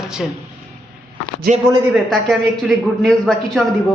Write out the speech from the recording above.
আচ্ছা, যে বলে দিবে তাকে আমি actually good news বা কিছু আমি দিব।